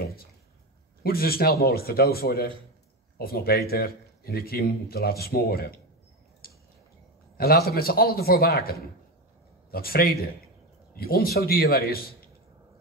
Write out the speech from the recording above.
Moeten zo snel mogelijk gedoofd worden, of nog beter, in de kiem te laten smoren. En laten we met z'n allen ervoor waken dat vrede, die ons zo dierbaar is,